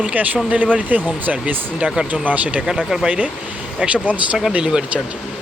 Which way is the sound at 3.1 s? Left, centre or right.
Right.